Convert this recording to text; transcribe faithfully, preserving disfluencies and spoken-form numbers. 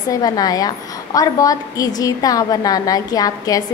बनाया और बहुत इजी था बनाना कि आप कैसे।